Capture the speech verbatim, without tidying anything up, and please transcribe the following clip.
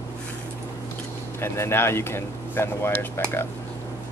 And then now you can bend the wires back up.